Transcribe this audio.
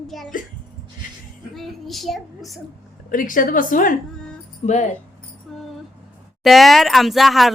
रिक्षात बसून. रिक्षात बसून. बर, तर आमचा.